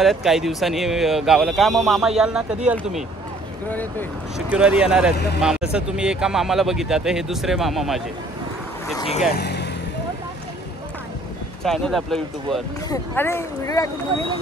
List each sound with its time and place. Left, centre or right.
0.0 s speech: centre
4.5 s speech: centre
5.1 s speech: left
5.4 s speech: centre
8.9 s speech: centre
9.3 s vehicle: left
11.6 s speech: centre